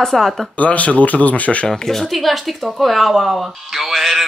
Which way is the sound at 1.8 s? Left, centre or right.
Centre.